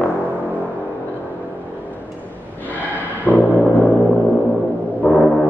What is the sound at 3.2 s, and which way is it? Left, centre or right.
Music, left.